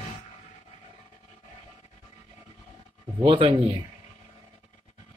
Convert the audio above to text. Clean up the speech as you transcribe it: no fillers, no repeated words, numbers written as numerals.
Вот они.